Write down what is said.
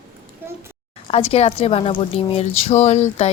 আজকে রাত্রে বানাবো ডিমের ঝোল, তাই।